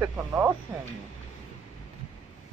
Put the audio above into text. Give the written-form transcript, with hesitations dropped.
Te conocen.